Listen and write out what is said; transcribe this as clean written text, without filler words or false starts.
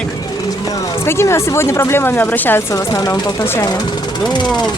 С какими сегодня проблемами обращаются в основном полтавчане? Ну,